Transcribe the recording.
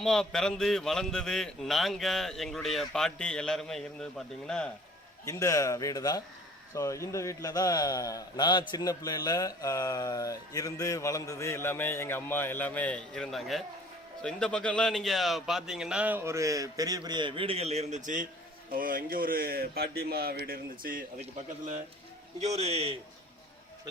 அம்மா பிறந்து வளர்ந்தது, நாங்கள் எங்களுடைய பாட்டி எல்லாருமே இருந்தது பார்த்தீங்கன்னா இந்த வீடு தான். ஸோ இந்த வீட்டில் தான் நான் சின்ன பிள்ளையில இருந்து வளர்ந்தது எல்லாமே, எங்கள் அம்மா எல்லாமே இருந்தாங்க. ஸோ இந்த பக்கம்லாம் நீங்கள் பார்த்தீங்கன்னா ஒரு பெரிய பெரிய வீடுகள் இருந்துச்சு. இங்கே ஒரு பாட்டியம்மா வீடு இருந்துச்சு. அதுக்கு பக்கத்தில் இங்கே ஒரு.